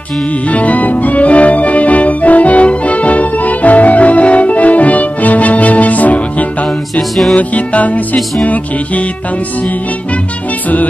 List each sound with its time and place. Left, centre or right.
0.5 s music: left
7.0 s music: centre
7.3 s music: left